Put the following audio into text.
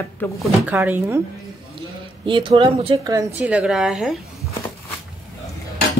आप लोगों को दिखा रही हूँ। ये थोड़ा मुझे क्रंची लग रहा है।